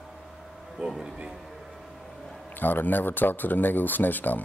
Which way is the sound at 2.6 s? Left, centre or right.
Left.